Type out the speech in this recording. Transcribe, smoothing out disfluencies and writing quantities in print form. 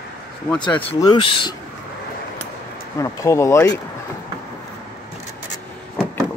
So once that's loose, we're going to pull the light. Get a